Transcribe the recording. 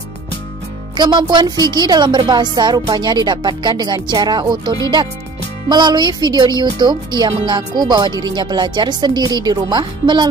Kemampuan Vicky dalam berbahasa rupanya didapatkan dengan cara otodidak. Melalui video di YouTube, ia mengaku bahwa dirinya belajar sendiri di rumah melalui